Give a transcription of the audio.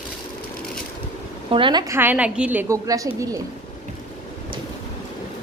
ওরা না খায় না, গিলে, গোগ্রাসে গিলে।